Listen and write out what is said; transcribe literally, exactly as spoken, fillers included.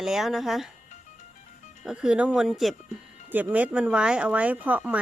แล้วนะคะ ก็คือน้องมนเจ็บเจ็บเม็ดมันไว้เอาไว้เพาะใหม่